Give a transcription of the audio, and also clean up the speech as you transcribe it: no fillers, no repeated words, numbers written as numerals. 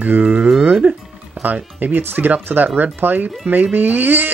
Good. Maybe it's to get up to that red pipe, maybe?